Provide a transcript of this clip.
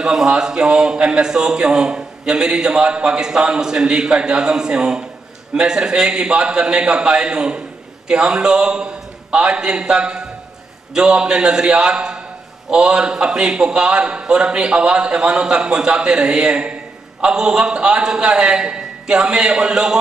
महाज के हों, MSO के हों या मेरी जमात पाकिस्तान मुस्लिम लीग कायद आज़म से हों, मैं सिर्फ एक ही बात करने का कायल हूँ कि हम लोग आज दिन तक जो अपने नज़रियात और अपनी पुकार और अपनी आवाज़ ऐवानों तक पहुँचाते रहे हैं, अब वो वक्त आ चुका है कि हमें उन लोगों।